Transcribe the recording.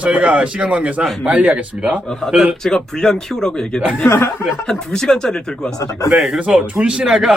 저희가 시간 관계상 빨리 하겠습니다. 아까 제가 분량 키우라고 얘기했더니 한 2시간짜리를 들고 왔어 지금. 네, 그래서 존 시나가.